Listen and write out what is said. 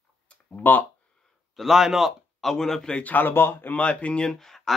But the lineup, I wouldn't have played Chalobah, in my opinion.